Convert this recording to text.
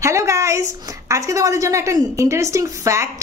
Hello guys, আজকে তোমাদের জন্য একটা ইন্টারেস্টিং ফ্যাক্ট।